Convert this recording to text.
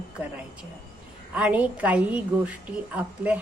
करायच्या आणि काही गोष्टी आपल्या.